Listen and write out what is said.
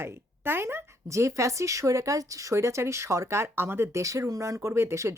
তাই না? যে ফ্যাসিস্ট স্বৈরাচারী সরকার আমাদের দেশের উন্নয়ন করবে, দেশের।